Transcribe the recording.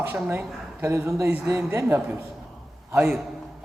Akşamleyin televizyonda izleyeyim diye mi yapıyorsun? Hayır.